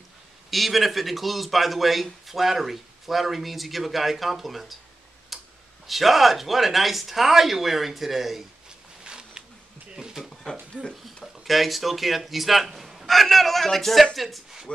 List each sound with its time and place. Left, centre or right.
0.5 s speech: centre
5.3 s tick-tock: centre
5.9 s speech: centre
9.0 s a sound: right
9.9 s speech: centre
10.3 s a sound: centre
10.7 s speech: centre
11.4 s speech: centre